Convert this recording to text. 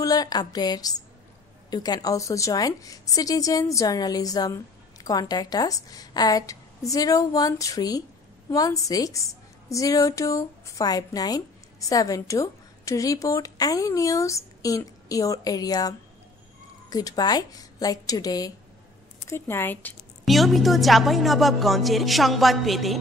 Regular updates. You can also join Citizen Journalism. Contact us at 01316025972 to report any news in your area. Goodbye, like today. Good night. নিয়মিত চাঁপাইনবাবগঞ্জের সংবাদ পেতে।